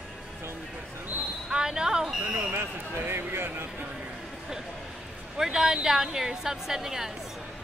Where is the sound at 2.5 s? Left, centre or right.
Right.